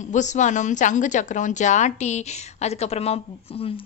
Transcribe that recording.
புஸ்வானம், சங்கு சக்கரம், ஜாட்டி, அதுக்கப்புறமா.